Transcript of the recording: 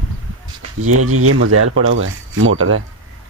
ये जी ये मजैल पड़ा हुआ है, मोटर है।